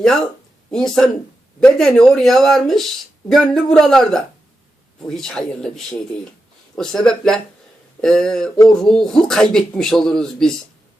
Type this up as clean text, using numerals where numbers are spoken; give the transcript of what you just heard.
Ya insan bedeni oraya varmış, gönlü buralarda. Bu hiç hayırlı bir şey değil. O sebeple o ruhu kaybetmiş oluruz biz.